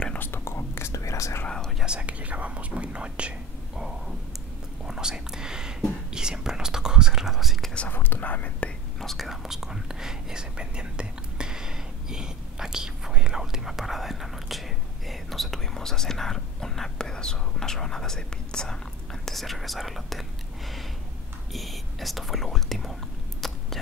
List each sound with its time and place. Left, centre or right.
0.2 s whispering: left
1.8 s whispering: centre
7.9 s whispering: left
9.0 s whispering: centre
21.5 s whispering: centre
23.4 s a sound: centre